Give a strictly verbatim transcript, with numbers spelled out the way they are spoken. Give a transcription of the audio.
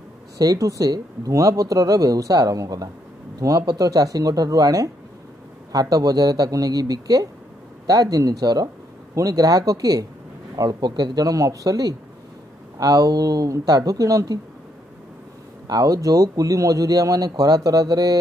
ସେଇଠୁ ସେ ଧୂଆଁପତ୍ରର ବ୍ୟବସାୟ ଆରମ୍ଭ କଲା। ଧୂଆଁପତ୍ର ଚାଷୀଙ୍କ ଠାରୁ ଆଣେ, ହାଟ ବଜାରରେ ତାକୁ ନେଇକି ବିକେ। ତା ଜିନିଷର ପୁଣି ଗ୍ରାହକ କିଏ? ଅଳ୍ପ କେତେଜଣ ମଫସଲି ଆଉ ତାଠୁ କିଣନ୍ତି। ଆଉ ଯେଉଁ କୁଲି ମଜୁରିଆ ମାନେ ଖରା ତରାତରେ।